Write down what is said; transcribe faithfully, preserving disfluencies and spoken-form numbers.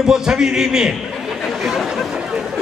Posso avere i miei.